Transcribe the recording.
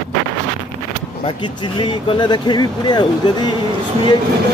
ବାକି ଚିଲି କଲେ ଦେଖେଇବି ପୁଣି। ଆଉ ଯଦି ଶୁଇ।